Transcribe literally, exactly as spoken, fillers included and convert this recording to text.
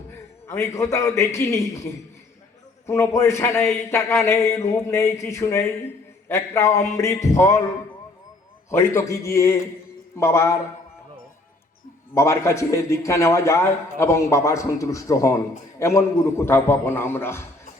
আমি কোথাও দেখিনি। কোনো পয়সা নেই, টাকা নেই, রূপ নেই, কিছু নেই, একটা অমৃত ফল হরিতকি দিয়ে বাবার বাবার কাছে দীক্ষা নেওয়া যায় এবং বাবা সন্তুষ্ট হন। এমন গুরু কোথাও পাবো না আমরা।